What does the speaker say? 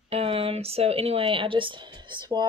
So anyway, I just swabbed.